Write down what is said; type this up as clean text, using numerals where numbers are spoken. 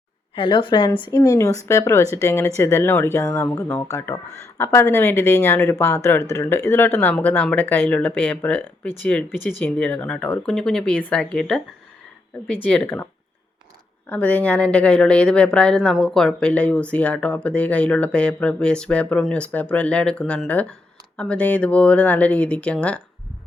Hello friends, ഇന്ന് ഈ news paper വെച്ചിട്ട് എങ്ങനെ ചിതലിനെ ഓടിക്കാമെന്ന് നമുക്ക് നോക്കാം കേട്ടോ. അപ്പോൾ അതിന് വേണ്ടി ഇതേ ഞാനൊരു പാത്രം എടുത്തിട്ടുണ്ട്. ഇതിലോട്ട് നമുക്ക് നമ്മുടെ കയ്യിലുള്ള പേപ്പർ പിച്ചി പിച്ചി ചീന്തി എടുക്കണം കേട്ടോ. ഒരു കുഞ്ഞു കുഞ്ഞു പീസാക്കിയിട്ട് പിച്ചി എടുക്കണം. അപ്പോൾ ഇതേ ഞാൻ എന്റെ കയ്യിലുള്ള ഏത് പേപ്പറായാലും നമുക്ക് കുഴപ്പമില്ല, യൂസ് ചെയ്യാം കേട്ടോ. അപ്പോൾ ഇതേ കയ്യിലുള്ള പേപ്പർ, വേസ്റ്റ് പേപ്പറും ന്യൂസ് പേപ്പറും എല്ലാം എടുക്കുന്നുണ്ട്. അപ്പോൾ ഇതേ ഇതുപോലെ നല്ല രീതിക്കങ്ങ്.